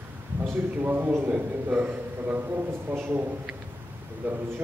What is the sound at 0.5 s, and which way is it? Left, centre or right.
A man's voice, right.